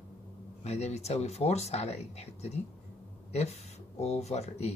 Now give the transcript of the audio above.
ما ده بتساوي force على A، الحتة دي F over A.